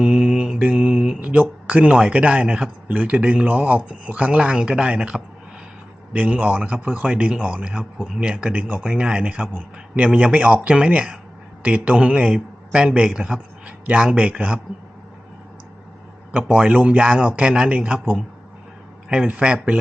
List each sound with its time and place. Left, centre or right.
0.0 s mantra: centre
1.3 s speech: right
6.1 s speech: right
13.1 s a man's voice: centre
13.8 s speech: right
16.4 s speech: right
17.7 s speech: right
19.0 s speech: right